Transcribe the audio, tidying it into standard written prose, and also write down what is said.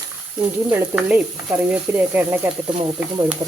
ഇഞ്ചിയും വെളുത്തുള്ളിയും കറിവേപ്പിലയൊക്കെ എണ്ണയ്ക്കകത്തിട്ട് മൂപ്പിക്കുമ്പോൾ ഒരു